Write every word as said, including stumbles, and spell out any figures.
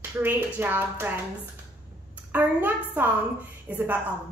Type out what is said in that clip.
Great job, friends. Our next song is about a